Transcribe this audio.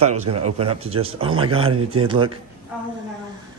Thought it was going to open up to just, oh my God, and it did, look. Oh, wow.